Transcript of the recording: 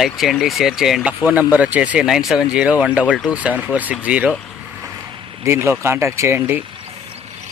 Like చేయండి, share చేయండి. నా ఫోన్ నెంబర్ వచ్చేసి 9701227460. దీంట్లో కాంటాక్ట్ చేయండి.